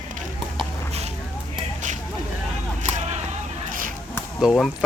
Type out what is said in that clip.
โดน